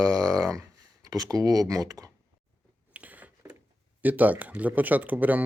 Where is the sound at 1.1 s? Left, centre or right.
Right.